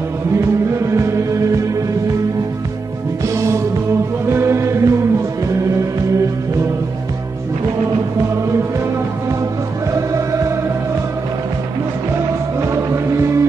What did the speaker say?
Ungheresi, ricordo tu avevi un moschetto, su porta in piazza t'aspetto, nascosta.